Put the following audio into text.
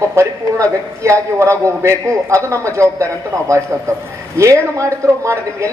ಪರಿಪೂರ್ಣ ವ್ಯಕ್ತಿಯಾಗಿ ಹೊರಗೆ ಹೋಗಬೇಕು. ಅದು ನಮ್ಮ ಜವಾಬ್ದಾರಿ ಅಂತ ನಾವು ಭಾವಿಸ್ತಂಥವ್ರು. ಏನು ಮಾಡಿದ್ರು ಮಾಡಿ ನಿಮ್ಗೆ.